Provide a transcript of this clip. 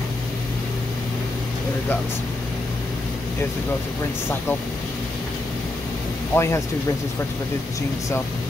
There it goes. Here's the go through rinse cycle. All he has two rinses for this machine, so.